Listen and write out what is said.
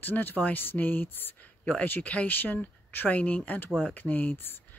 And advice needs, your education, training and work needs.